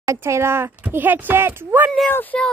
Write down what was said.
Taylor, he hits it. 1-0.